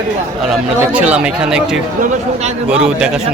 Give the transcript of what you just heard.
আর আমরা দেখছিলাম এখানে একটি গরু দেখাশোনা।